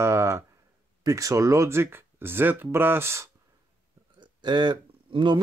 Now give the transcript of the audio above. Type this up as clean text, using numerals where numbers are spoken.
Pixologic, ZBrush.